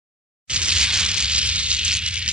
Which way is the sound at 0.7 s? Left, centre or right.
Right.